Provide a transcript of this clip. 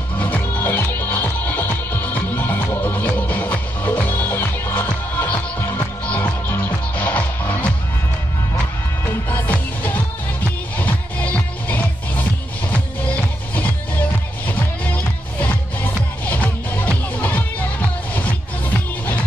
Un pasito aquí, adelante, sí, sí, to the left, to the right, round and round, side by side. Vengo aquí, bailamos, chicos y.